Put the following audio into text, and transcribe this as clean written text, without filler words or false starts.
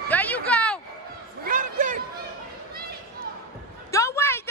There you go. We got it, Don't wait.